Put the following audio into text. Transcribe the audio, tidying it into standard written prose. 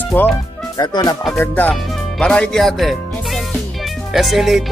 Po. Ito, napakaganda. Variety, ate. SLA. SLA.